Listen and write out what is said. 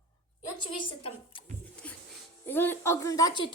I oczywiście tam, jeżeli oglądacie.